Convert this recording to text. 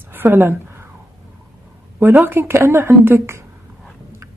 فعلا، ولكن كأن عندك.